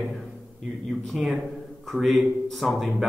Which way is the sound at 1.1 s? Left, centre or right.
Centre.